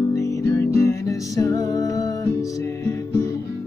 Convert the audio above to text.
Later than the sunset.